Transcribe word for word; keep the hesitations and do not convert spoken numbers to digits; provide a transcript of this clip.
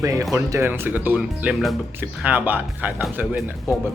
ไปค้นเจอหนังสือการ์ตูนเล่มละแบบสิบห้า บาท ขายตามเซเว่นอ่ะพวกแบบ